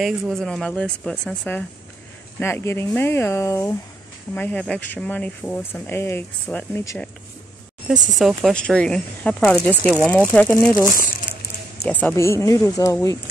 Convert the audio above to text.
Eggs wasn't on my list, but since I'm not getting mayo, I might have extra money for some eggs. Let me check. This is so frustrating. I probably just get one more pack of noodles. Guess I'll be eating noodles all week.